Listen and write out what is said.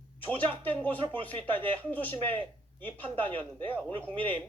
조작된 것으로 볼 수 있다. 이제 항소심의 이 판단이었는데요. 오늘 국민의힘.